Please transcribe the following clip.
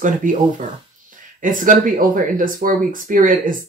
Going to be over. It's going to be over in this 4 weeks period. Is